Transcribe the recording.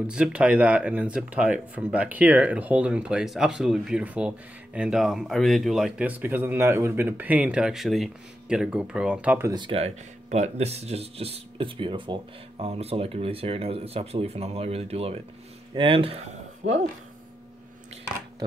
Zip tie that and then zip tie it from back here. It'll hold it in place. Absolutely beautiful. And I really do like this, because other than that, it would have been a pain to actually get a GoPro on top of this guy. But this is just it's beautiful. That's all I could really say right now. It's absolutely phenomenal. I really do love it. And well,